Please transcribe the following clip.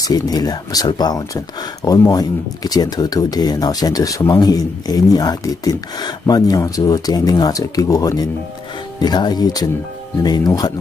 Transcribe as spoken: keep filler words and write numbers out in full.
Sin hi la pasal pa hon chun ol mo in ki chen thu thu de naw sen chu sumang hi in e ni a ti tin ma ni hong chu cheng dinga chu ki go honin ni la hi chun me nu khat.